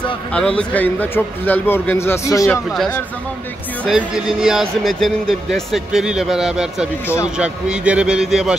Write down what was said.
Aralık ayında çok güzel bir organizasyon yapacağız. İnşallah Her zaman bekliyoruz. Sevgili Niyazi Mete'nin de destekleriyle beraber tabii ki olacak. Bu İyidere Belediye Başkanı.